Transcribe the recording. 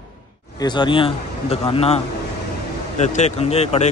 ایہہ ساریاں دکاناں تے ایتھے کنگھے کڑے۔